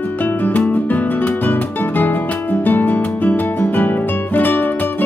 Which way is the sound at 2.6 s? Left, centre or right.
Left.